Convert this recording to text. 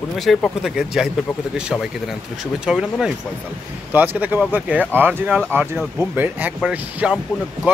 পূর্ণিমাশারির পক্ষ থেকে, জাহিদের পক্ষ থেকে সবাইকে জানাই আন্তরিক শুভেচ্ছা অভিনন্দন। আমি ফয়সাল। তো আজকে দেখাবো আপনাকে অরিজিনাল বোম্বের একবারে সম্পূর্ণ।